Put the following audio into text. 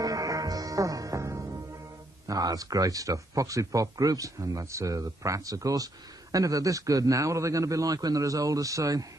Ah, that's great stuff. Poxy Pop Groups, and that's the Pratts, of course. And if they're this good now, what are they going to be like when they're as old as, say,